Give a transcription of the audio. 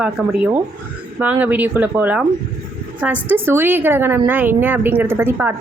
பார்க்க முடியும். வாங்க வீடியோக்குள்ளே போகலாம். ஃபஸ்ட்டு சூரிய கிரகணம்னா என்ன அப்படிங்கிறத பற்றி.